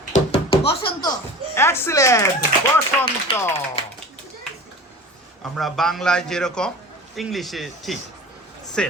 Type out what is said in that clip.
বসন্ত। Excellent, বসন্ত। আমরা বাংলায় যেরকম, ইংলিশে ঠিক সেম।